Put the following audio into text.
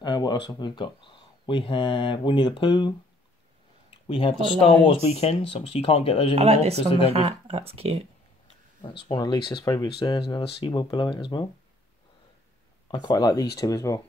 What else have we got? We have Winnie the Pooh. We have the Star Wars Weekends. Obviously, you can't get those anymore. I like this one, the hat. That's cute. That's one of Lisa's favourites. There's another SeaWorld below it as well. I quite like these two as well.